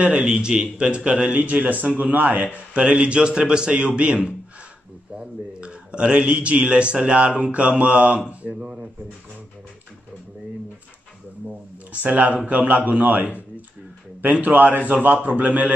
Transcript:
Religii, pentru că religiile sunt gunoaie. Pe religios trebuie să iubim. Religiile să le aruncăm la gunoi. Pentru a rezolva problemele.